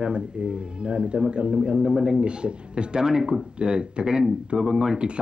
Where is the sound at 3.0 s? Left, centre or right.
Right.